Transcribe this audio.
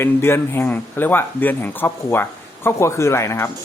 เป็นเดือนแห่งเขาเรียกว่าเดือนแห่งครอบครัว ครอบครัวคืออะไรนะครับ